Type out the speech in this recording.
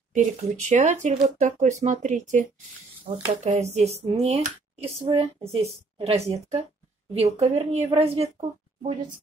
Переключатель вот такой, смотрите. Вот такая здесь не СВ, здесь розетка, вилка, вернее, в розетку будет.